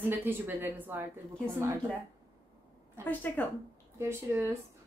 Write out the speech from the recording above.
Sizin de tecrübeleriniz vardır bu konularda. Kesinlikle. Evet. Hoşçakalın. Görüşürüz.